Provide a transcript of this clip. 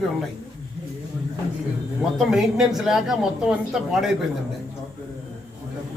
ఉన్నాయి. మొత్తం మెయింటెనెన్స్ లేక మొత్తం అంతా పాడైపోయిందండి.